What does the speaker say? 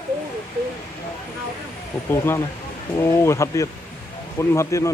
ពូស្នោណាអូយហត់ទៀតគុណហត់ទៀត។